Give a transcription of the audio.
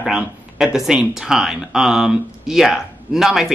At the same time. Yeah, not my favorite.